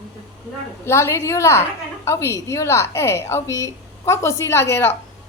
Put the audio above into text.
လာလေဒီလိုလားဟုတ်ပြီဒီလိုလားအဲဟုတ်ပြီကွက်ကိုစီးလာခဲ့တော့။